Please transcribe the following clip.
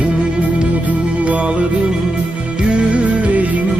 Umudu aldım yüreğim.